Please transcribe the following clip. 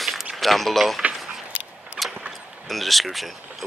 Down below in the description.